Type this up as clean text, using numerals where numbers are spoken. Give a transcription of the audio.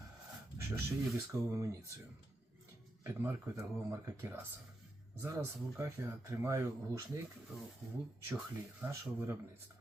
Що шиє військову амуніцію під маркою торгова марка Кіраса. Зараз в руках я тримаю глушник в чохлі нашого виробництва.